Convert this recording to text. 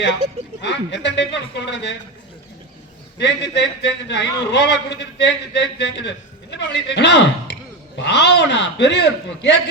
எத்தனை டைம் தான் உனக்கு சொல்றது? Change change change, 500 ரூபா கொடுத்துட்டு change change change, என்ன பண்ணிட்டு இருக்க? அண்ணா, பாவம்ண்ணா, பெரியவர் கேக்கு.